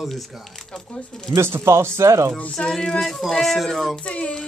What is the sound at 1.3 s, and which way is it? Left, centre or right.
Speech, right.